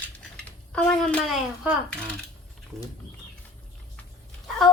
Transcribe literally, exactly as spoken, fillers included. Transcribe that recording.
เอามาทำอะไรอ่ะพ่อ อ่าดู เอา